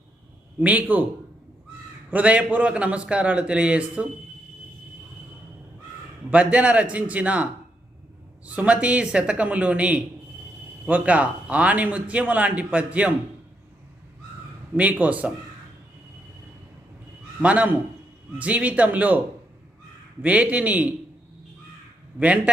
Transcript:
మీకు హృదయపూర్వక నమస్కారాలు తెలియజేస్తూ, బద్దెన రచించిన సుమతీ శతకములోని ఒక ఆణిముత్యము లాంటి పద్యం మీకోసం. మనము జీవితంలో వేటిని వెంట